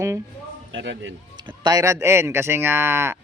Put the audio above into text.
Tara din. Tie rod end kasi nga.